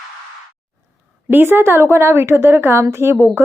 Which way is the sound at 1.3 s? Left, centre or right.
Right.